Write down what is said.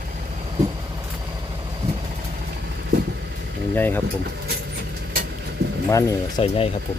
ใหญ่ครับผม ประมาณนี้ใส่ใหญ่ครับผม